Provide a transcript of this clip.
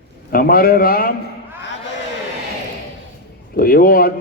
અમારે રામ તો એવો.